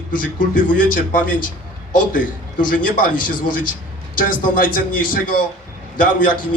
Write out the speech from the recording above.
Którzy kultywujecie pamięć o tych, którzy nie bali się złożyć często najcenniejszego daru, jakim